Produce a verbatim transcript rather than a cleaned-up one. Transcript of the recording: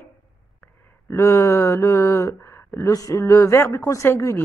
Le le le, le verbe يكون singulier.